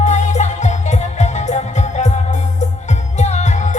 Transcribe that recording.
ยทำตั้งแต่ปลาตรมตรอง ย้อน